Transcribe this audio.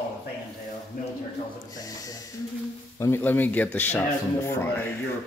Called a fantail. Military calls it a fantail. Let me get the shot from the front.